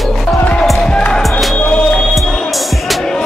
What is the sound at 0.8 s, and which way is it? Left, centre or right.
Music, centre.